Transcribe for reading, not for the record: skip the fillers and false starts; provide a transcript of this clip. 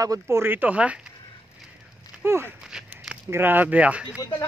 Pagod po rito ha. Grabe ah.